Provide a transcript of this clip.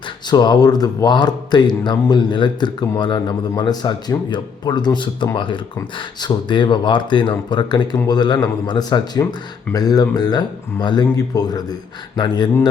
So அவரது வார்த்தை நம்மில் நிலைத்திருக்குமானால் நமது மனசாட்சியும் எப்பொழுதும் சுத்தமாக இருக்கும். ஸோ தேவ வார்த்தையை நாம் புறக்கணிக்கும் போதெல்லாம் நமது மனசாட்சியும் மெல்ல மெல்ல மழுங்கி போகிறது. நான் என்ன